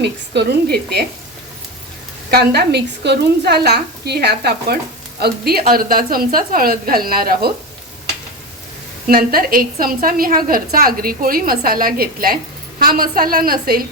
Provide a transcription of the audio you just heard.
Mix करून घेते. कांदा मिक्स करून झाला की ह्यात आपण अगदी अर्धा चमचाच हळद घालणार आहोत. नंतर 1 चमचा मी हा घरचा आगरी कोळी मसाला घेतलाय. हा मसाला नसेल.